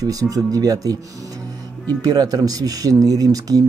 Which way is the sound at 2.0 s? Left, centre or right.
Right.